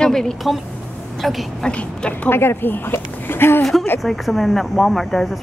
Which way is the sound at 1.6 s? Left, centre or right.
Left.